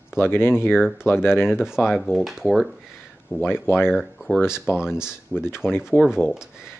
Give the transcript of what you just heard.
Plug it in here, plug that into the 5-volt port. The white wire corresponds with the 24 volt.